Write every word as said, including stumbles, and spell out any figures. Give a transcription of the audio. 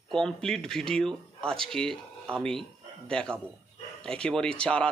Complete video আজকে আমি দেখাবো। একেবারে চারা।